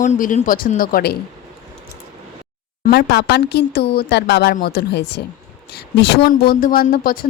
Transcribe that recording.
Balloon পছন্দ করে। আমার পাপান কিন্তু তার বাবার মতন হয়েছে, ভীষণ বন্ধু বান্ধব পছন্দ।